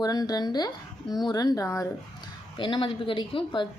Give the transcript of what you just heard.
2 2, 3 2 6. இப்போ என்ன மதிப்பு கிடைக்கும்? 10.